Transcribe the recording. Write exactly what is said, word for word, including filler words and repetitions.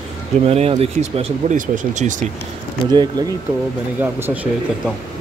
जो मैंने यहाँ देखी स्पेशल, बड़ी स्पेशल चीज़ थी, मुझे एक लगी तो मैंने कहा आपके साथ शेयर करता हूँ।